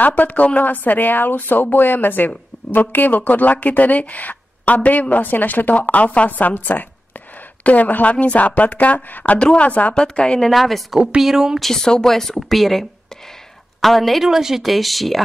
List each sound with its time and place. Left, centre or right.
0.0 s a woman's voice: left
9.9 s a woman's voice: centre
10.4 s a woman's voice: centre
11.6 s a woman's voice: centre
14.2 s a woman's voice: centre